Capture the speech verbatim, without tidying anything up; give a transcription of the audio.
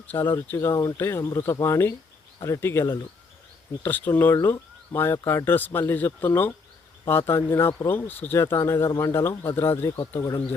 చాలా రుచిగా ఉంటాయి అమృతపాణి అరటి గెలలు. ఇంట్రెస్ట్ ఉన్నోళ్ళు మా యొక్క అడ్రస్ మళ్ళీ చెప్తున్నాం, పాత అంజనాపురం, సుజాతానగర్ మండలం, భద్రాద్రి కొత్తగూడెం జిల్లా.